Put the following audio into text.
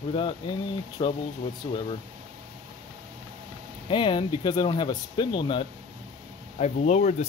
Without any troubles whatsoever. And because I don't have a spindle nut, I've lowered the